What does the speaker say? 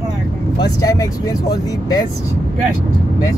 First time experience was the best. Best. Best.